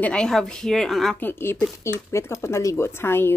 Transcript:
Then I have here ang aking ipit-ipit kapag naligo tayo.